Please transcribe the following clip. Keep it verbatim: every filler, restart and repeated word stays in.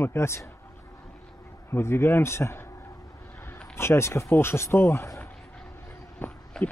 Опять выдвигаемся. Часиков пол шестого. И